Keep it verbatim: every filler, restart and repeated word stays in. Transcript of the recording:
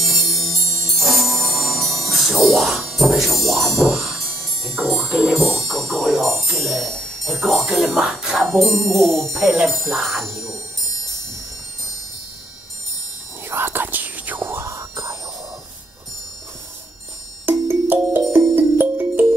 Shawa, shawa, Gokele boko golokele, gokele makabongo pele flanio.